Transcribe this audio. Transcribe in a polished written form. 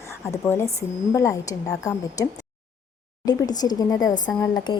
അതുപോലെ സിമ്പിളായിട്ട് ഉണ്ടാക്കാൻ പറ്റും. മടി പിടിച്ചിരിക്കുന്ന ദിവസങ്ങളിലൊക്കെ.